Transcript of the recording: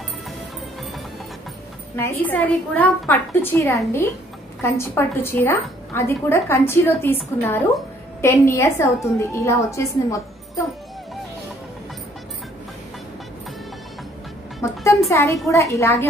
ఈ శారీ కూడా పట్టు చీర అండి, కంచి పట్టు చీర. అది కూడా కంచిలో తీసుకున్నారు. 10 ఇయర్స్ అవుతుంది. ఇలా వచ్చేసింది మొత్తం శారీ కూడా ఇలాగే.